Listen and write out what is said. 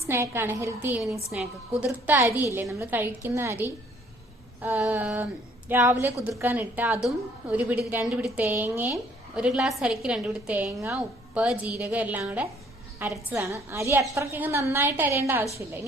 സ്നാക്കാണ്, healthy evening snack. കുതിർത്ത അരിയില്ലേ, നമ്മൾ കഴിക്കുന്ന അരി രാവിലെ കുതിർക്കാനിട്ട് അതും ഒരു പിടി 2 പിടി തേങ്ങയും, ഒരു ഗ്ലാസ് അരിക്ക് 2 പിടി തേങ്ങ, ഉപ്പ്, ജീരകം എല്ലാം കൂടെ അരച്ചതാണ്. അരി അത്രയ്ക്കങ്ങ് നന്നായിട്ട് അരയേണ്ട ആവശ്യമില്ല. ഇനി.